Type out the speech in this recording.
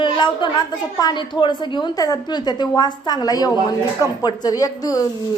लावतो ना तसं पाणी थोडंसं घेऊन त्याच्यात पिळते, ते वास चांगला येऊ म्हणून. कम्फर्टचं एक.